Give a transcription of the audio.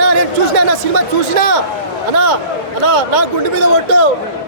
నేను చూసినా, నా సినిమా చూసినా అన్నా, అన్నా నా గుండె మీద ఒట్టు.